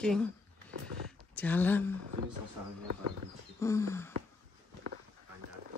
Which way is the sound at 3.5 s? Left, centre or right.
Centre.